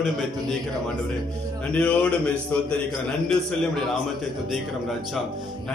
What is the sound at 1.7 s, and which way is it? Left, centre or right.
A man's voice, centre.